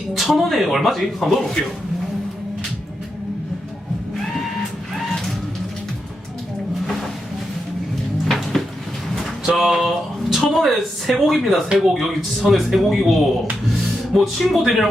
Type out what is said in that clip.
1,000원에 얼마지? 한번 넣어볼게요. 자, 1,000원에 세 곡입니다. 세 곡. 여기 1,000원에 세 곡이고, 뭐 친구들이랑.